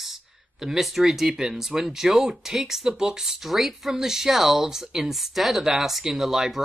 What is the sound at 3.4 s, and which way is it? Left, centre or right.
Speech, centre.